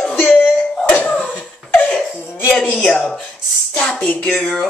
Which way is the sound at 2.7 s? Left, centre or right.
Centre.